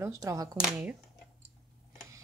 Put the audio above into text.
Trabajar con ellos.